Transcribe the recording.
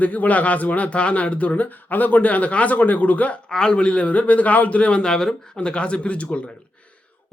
இவ்வளோ காசு வேணால் தானே எடுத்து வரணும். அதை கொண்டு அந்த காசை கொண்டு கொடுக்க ஆள் வெளியில் வரும். இந்த காவல்துறை வந்து அவரும் அந்த காசை பிரித்து கொள்கிறார்கள்.